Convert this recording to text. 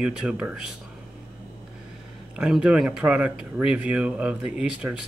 YouTubers. I'm doing a product review of the Eastern